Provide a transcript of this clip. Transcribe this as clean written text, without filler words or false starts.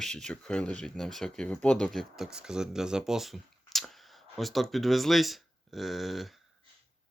Ящичок хай лежить на всякий випадок, як так сказати, для запасу. Ось так підвезлись.